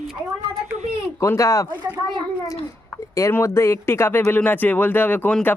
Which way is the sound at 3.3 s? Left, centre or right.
Left.